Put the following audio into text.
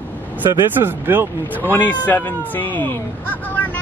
So this was built in 2017.